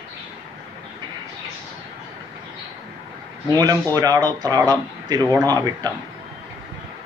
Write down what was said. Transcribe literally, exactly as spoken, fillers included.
Moolam Pooradam Uthradam Thiruvonam Avittam.